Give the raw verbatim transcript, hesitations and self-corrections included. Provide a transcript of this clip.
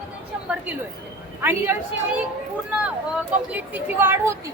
वजन शंभर किलो आहे आणि ज्यावेळी शेळी पूर्ण कम्प्लीट तिची वाढ होती.